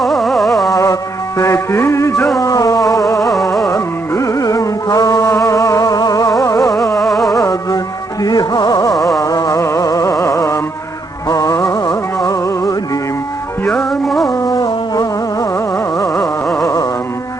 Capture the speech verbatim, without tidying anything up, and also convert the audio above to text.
Fethi can mümtaz cihan halim yaman.